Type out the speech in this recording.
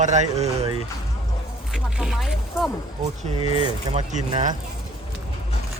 อะไรเอ่ย ผัดหน่อไม้ส้ม โอเค จะมากินนะ